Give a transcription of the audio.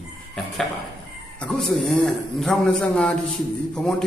ခက်ပါတယ်။ အခုဆိုရင် 2025 အထိရှိပြီ။ ဘုန်းဘုန်း